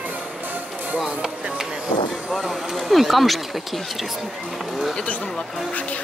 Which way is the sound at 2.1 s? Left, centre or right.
Centre.